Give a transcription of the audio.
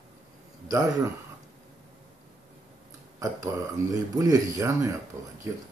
Даже наиболее рьяный апологет.